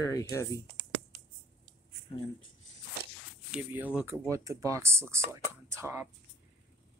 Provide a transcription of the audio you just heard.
Very heavy. And give you a look at what the box looks like on top.